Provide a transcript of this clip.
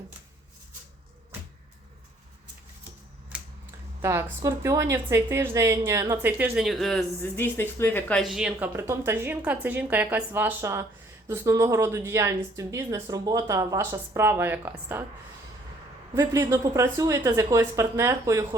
Так, скорпіонів на цей тиждень здійснить вплив якась жінка. Притом та жінка — це жінка якась ваша з основного роду діяльністю, бізнес, робота, ваша справа якась, так? Ви плідно попрацюєте з якоюсь партнеркою.